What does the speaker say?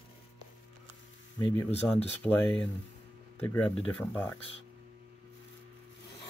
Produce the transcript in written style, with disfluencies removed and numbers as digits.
Maybe it was on display and they grabbed a different box.